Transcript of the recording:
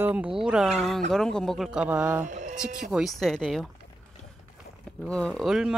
무랑 이런 거 먹을까봐 지키고 있어야 돼요. 이거 얼마.